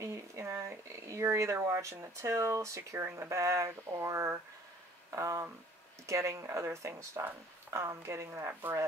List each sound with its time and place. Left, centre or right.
0.0 s speech: right